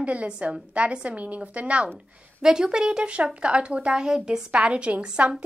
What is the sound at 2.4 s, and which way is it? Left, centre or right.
A woman's voice, centre.